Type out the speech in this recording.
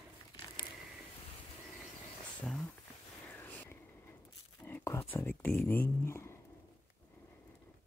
Ça. Un quartz avec des lignes.